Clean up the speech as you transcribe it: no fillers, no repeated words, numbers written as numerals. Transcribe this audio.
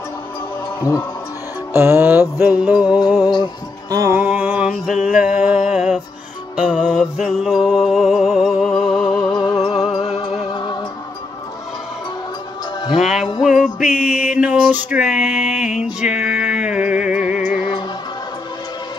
Of the Lord, on the love of the Lord. I will be no stranger.